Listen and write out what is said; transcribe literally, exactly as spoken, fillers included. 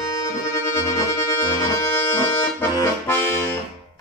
(no speech)